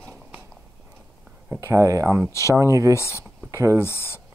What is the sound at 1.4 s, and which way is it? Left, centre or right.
Speech, right.